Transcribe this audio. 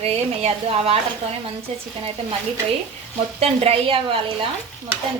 ఏం వేయద్దు. ఆ వాటర్తోనే మంచిగా చికెన్ అయితే మగ్గిపోయి మొత్తం డ్రై అవ్వాలి. ఇలా మొత్తం.